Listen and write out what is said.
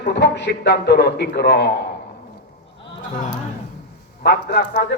প্রথম সিদ্ধান্ত হলো ইকরা। মাদ্রাসা যে।